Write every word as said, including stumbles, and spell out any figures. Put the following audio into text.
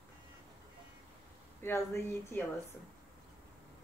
Biraz da Yiğit'i yalasın.